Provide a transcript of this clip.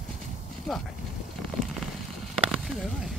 Nei. Ikke det, nei.